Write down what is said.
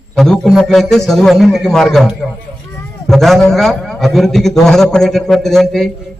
చదువుకున్నట్లయితే చదువు అన్నింటికి మార్గం. ప్రధానంగా అభివృద్ధికి దోహదపడేటటువంటిది ఏంటి?